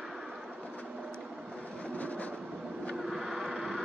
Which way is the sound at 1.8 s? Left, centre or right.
Left.